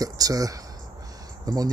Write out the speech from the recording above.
At the monument.